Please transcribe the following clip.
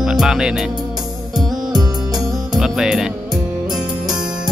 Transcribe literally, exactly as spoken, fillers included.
Bạn ban lên này, bắt về này.